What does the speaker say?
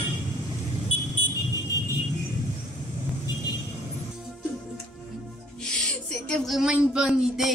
C'était vraiment une bonne idée.